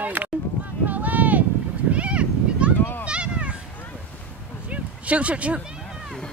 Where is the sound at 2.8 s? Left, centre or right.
Left.